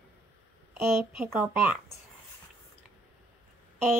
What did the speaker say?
A pickle bat. A.